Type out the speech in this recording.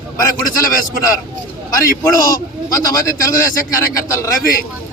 మరి గుడిసెలు వేసుకున్నారు. మరి ఇప్పుడు కొంతమంది తెలుగుదేశం కార్యకర్తలు రవి